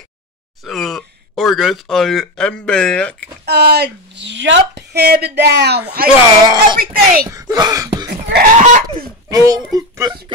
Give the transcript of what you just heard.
So, alright guys, I am back. Jump him now. I know everything. No, back.